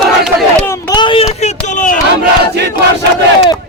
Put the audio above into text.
আলম ভাই, এগিয়ে চলো। আমরা আছি তোমার সাথে।